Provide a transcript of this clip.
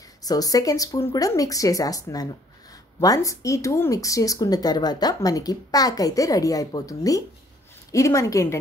So second spoon కూడా mix చేసేస్తున్నాను. Once ఈ టూ మిక్స్ చేసుకున్న తర్వాత మనకి ప్యాక్ అయితే రెడీ అయిపోతుంది. ఇది మనకి ఏంటంటే